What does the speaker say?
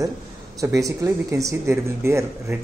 So basically we can see there will be a red